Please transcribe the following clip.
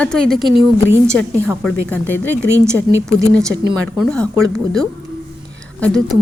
ಅಥವಾ ಇದಕ್ಕೆ ನೀವು ಗ್ರೀನ್ ಚಟ್ನಿ ಹಾಕ್ಕೊಳ್ಬೇಕಂತ ಇದ್ದರೆ ಗ್ರೀನ್ ಚಟ್ನಿ, ಪುದೀನ ಚಟ್ನಿ ಮಾಡಿಕೊಂಡು ಹಾಕ್ಕೊಳ್ಬೋದು. ಅದು ತುಂಬ.